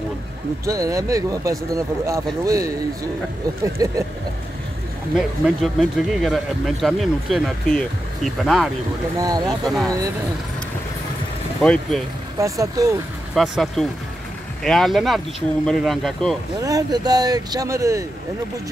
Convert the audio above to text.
Il treno, a me come passa dalla ferrovia, su. Mentre a me non treno a te i binari pure. I binari, la ferrovia. Poi passa tutto. Passa tutto. E a Leonardo ci vuole morire anche ancora. Leonardo dai, chiamare, e non può.